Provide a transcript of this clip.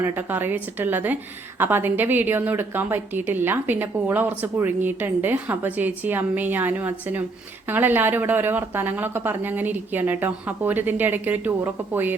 കേട്ടോ കറി വെച്ചിട്ടുള്ളത്. അപ്പോൾ അതിന്റെ വീഡിയോ ഒന്നും എടുക്കാൻ പറ്റിയിട്ടില്ല. പിന്നെ പൂള കുറച്ച് പുഴുങ്ങിയിട്ടുണ്ട്. അപ്പോൾ ചേച്ചി, അമ്മയും ഞാനും അച്ഛനും ഞങ്ങളെല്ലാവരും ഇവിടെ ഓരോ വർത്തമാനങ്ങളൊക്കെ പറഞ്ഞങ്ങനെ ഇരിക്കുകയാണ് കേട്ടോ. അപ്പോൾ ഒരു ഇതിന്റെ ഇടയ്ക്ക് ഒരു ടൂറൊക്കെ പോയി.